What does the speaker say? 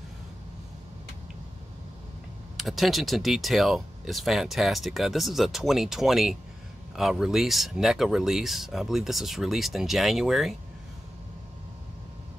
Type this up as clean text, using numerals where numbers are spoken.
Attention to detail is fantastic. This is a 2020 release, NECA release. I believe this is released in January.